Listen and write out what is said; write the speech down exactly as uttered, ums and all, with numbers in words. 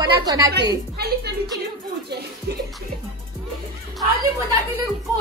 Bona tsona tse. Ha le sa lokile mpotse. Ha le monate le.